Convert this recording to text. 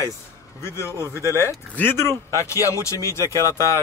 O vidro elétrico. Vidro. Aqui a multimídia que ela tá